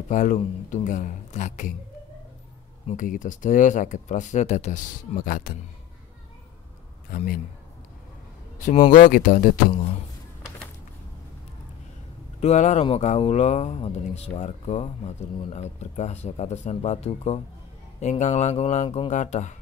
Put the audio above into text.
Balung tunggal daging. Mugi kita sedaya saged prasetya dados mekaten. Amin. Sumangga kita ndedonga. Duh Allah Rama kawula wonten ing swarga, matur nuwun awit berkah saha katresnan paduka ingkang langkung-langkung kathah.